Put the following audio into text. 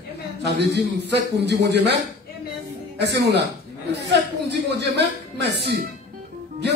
Sa vle di m fèt pou m di Bondye mè. Èske nou la? M fèt pou m di Bondye mèsi. Gen.